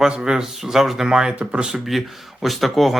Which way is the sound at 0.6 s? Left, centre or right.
Centre.